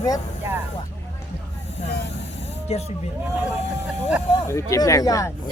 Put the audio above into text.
จ้า 71 เจ็บแห้ง